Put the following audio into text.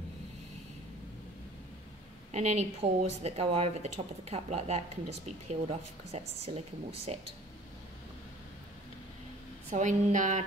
And any pores that go over the top of the cup like that can just be peeled off because that silicone will set. So in